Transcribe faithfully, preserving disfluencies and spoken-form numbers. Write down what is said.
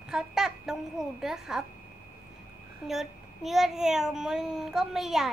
เขาตัดตรงหูด้วยครับ เนื้อเนื้อเดียวมันก็ไม่ใหญ่